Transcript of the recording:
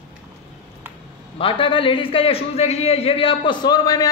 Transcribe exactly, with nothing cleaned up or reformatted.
बाटा का लेडीज़ का ये शूज़ देख लीजिए, ये भी आपको सौ रुपये में।